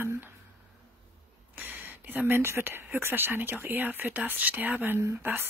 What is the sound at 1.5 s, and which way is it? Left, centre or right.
Speech, right.